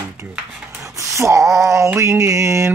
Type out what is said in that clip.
Falling in.